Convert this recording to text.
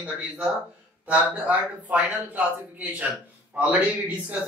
That is the third and final classification. Already we discussed.